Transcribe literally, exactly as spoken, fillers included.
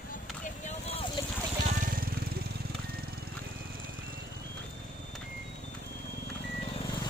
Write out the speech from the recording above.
ផ្ទះខ្ញុំមកលិចតិច។